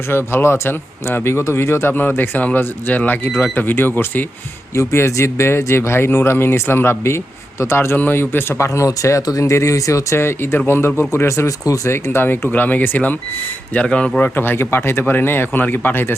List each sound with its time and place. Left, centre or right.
0.1 s speech: left
1.9 s speech: left
4.7 s speech: left
7.9 s speech: left
8.5 s speech: left
9.4 s speech: left
10.2 s speech: left
11.9 s speech: left
13.7 s speech: centre
14.2 s speech: left